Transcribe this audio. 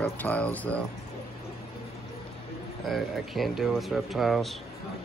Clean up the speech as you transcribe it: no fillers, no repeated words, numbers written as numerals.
Reptiles, though. I can't deal with reptiles.